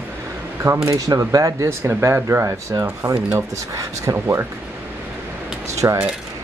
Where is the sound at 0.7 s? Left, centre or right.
Right.